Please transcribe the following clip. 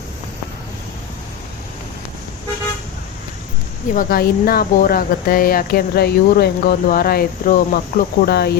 ಇವಾಗ ಇನ್ನೂ ಬೋರ್ ಆಗುತ್ತೆ, ಯಾಕೆಂದರೆ ಇವರು ಹೆಂಗೋ ಒಂದು ವಾರ ಇದ್ದರು, ಮಕ್ಕಳು ಕೂಡ.